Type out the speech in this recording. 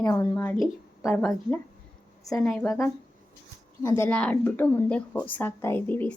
ಏನೋ ಒಂದು ಮಾಡಲಿ, ಪರವಾಗಿಲ್ಲ. ಸೊ ನಾವು ಇವಾಗ ಅದೆಲ್ಲ ಆಡಿಬಿಟ್ಟು ಮುಂದೆ ಸಾಗ್ತಾ ಇದ್ದೀವಿ.